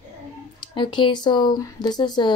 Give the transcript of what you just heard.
Okay, so this is a